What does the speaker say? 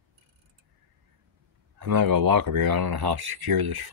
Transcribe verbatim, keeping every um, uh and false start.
I'm not gonna walk over here. I don't know how secure this.